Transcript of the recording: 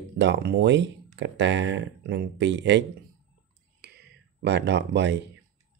ដក1កតានឹង 2x បាទដក3។